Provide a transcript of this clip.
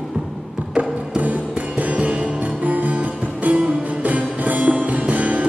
(no speech)